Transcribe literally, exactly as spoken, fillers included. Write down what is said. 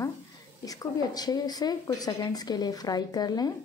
इसको भी अच्छे से कुछ सेकंड्स के लिए फ्राई कर लें।